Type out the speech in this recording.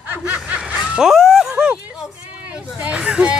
Oh! Stay.